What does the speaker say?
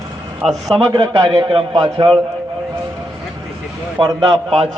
આ સમગ્ર કાર્યક્રમ પાછળ, પડદા પાછળ.